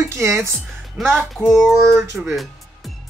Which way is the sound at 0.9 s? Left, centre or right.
Centre.